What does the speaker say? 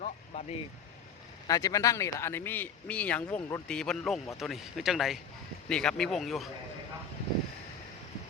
เนาะบัดนี้ อาจจะเป็นทางนี้ล่ะอันนี้มีหยังวงดนตรีเพิ่นลงบ่ตัวนี้คือจังใด นี่ครับมีวงอยู่